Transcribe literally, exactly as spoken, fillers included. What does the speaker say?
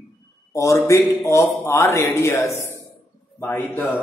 orbit of r radius by the.